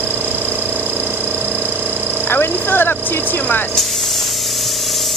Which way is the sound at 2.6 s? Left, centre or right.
Left.